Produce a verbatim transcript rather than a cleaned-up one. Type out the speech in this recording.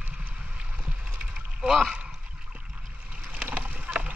Wah.